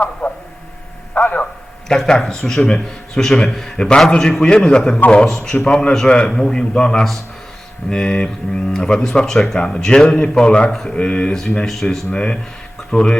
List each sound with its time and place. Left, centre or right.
0.0 s a man's voice: left
1.1 s a sound: left
1.9 s a man's voice: centre
11.6 s speech: centre
12.1 s a man's voice: centre